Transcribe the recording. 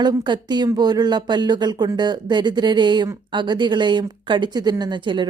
വാളും കത്തിയും പോലുള്ള പല്ലുകൾ കൊണ്ട് ദരിദ്രരെയും അഗതികളെയും കടിച്ചു തിന്നുന്ന ചിലരുണ്ട്.